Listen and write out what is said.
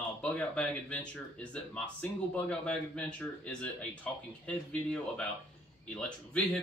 Bug out bag adventure? Is it my single bug out bag adventure? Is it a talking head video about electric vehicle?